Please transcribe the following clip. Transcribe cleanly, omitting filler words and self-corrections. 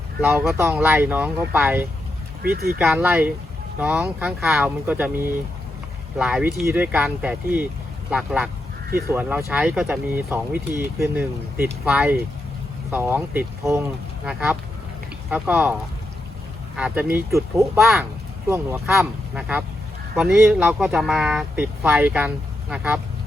เราก็ต้องไล่น้องเข้าไป วิธีการไล่น้องค้างคาวมันก็จะมี หลายวิธีด้วยกัน แต่ที่หลักๆที่สวนเราใช้ก็จะมี 2 วิธีคือ 1 ติดไฟ 2 ติดธงนะครับ แล้วก็ อาจจะมีจุดพลุบ้างช่วงหัวค่ำนะครับ วันนี้เราก็จะมาติดไฟกันนะครับ